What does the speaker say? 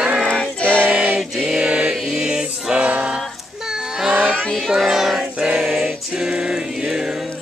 Birthday, dear Isla. Happy birthday to you.